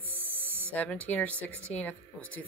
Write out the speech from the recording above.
17 or 16. I think it was